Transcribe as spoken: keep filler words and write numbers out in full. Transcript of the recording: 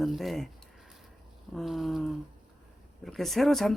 어, 이렇게 세로 잠.